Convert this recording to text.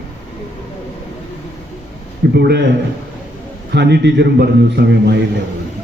ഇപ്പോൾ ഇവിടെ ഹനി ടീച്ചറും പറഞ്ഞു സമയമായില്ല.